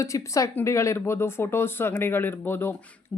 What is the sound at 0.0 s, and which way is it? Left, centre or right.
A woman's voice, left.